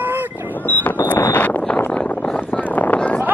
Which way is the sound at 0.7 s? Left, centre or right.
Left.